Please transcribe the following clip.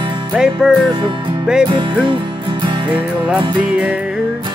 Vapors of baby poop fill up the air.